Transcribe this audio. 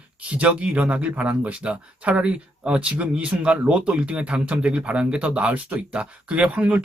기적이 일어나길 바라는 것이다. 차라리 지금 이 순간 로또 1등에 당첨되길 바라는 게 더 나을 수도 있다. 그게 확률.